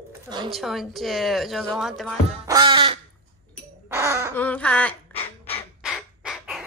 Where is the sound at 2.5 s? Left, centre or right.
Centre.